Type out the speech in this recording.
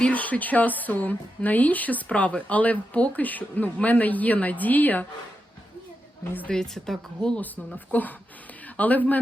Більше часу на інші справи, але поки що, ну, в мене є надія. Мені здається, так голосно навколо. Але в мене